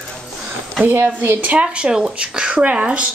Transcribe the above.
We have the attack shuttle, which crashed.